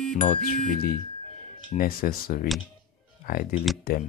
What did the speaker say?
not really necessary, I delete them.